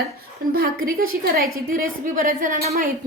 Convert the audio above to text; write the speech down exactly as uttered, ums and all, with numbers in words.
पण भाकरी कशी करायची ती रेसिपी बऱ्याच जणांना माहीत.